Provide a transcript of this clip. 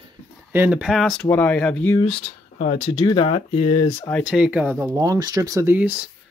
In the past, what I have used to do that is I take the long strips of these.